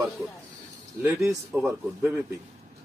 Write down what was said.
Overcoat, ladies overcoat, baby pink.